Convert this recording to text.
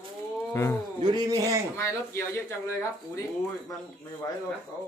อยู่ดีมีแฮง ทำไมรถเกี่ยวเยอะจังเลยครับอูนี่ โอ้ยมันไม่ไหวหรอกเขา